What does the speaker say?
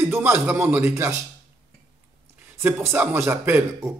C'est dommage vraiment dans les clashs. C'est pour ça, moi, j'appelle aux